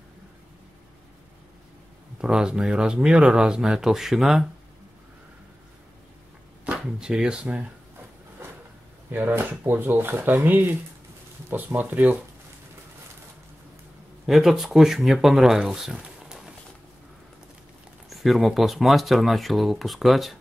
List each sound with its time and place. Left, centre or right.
2.1 s speech: centre
6.6 s speech: centre
9.1 s speech: right
14.2 s speech: centre
18.1 s speech: centre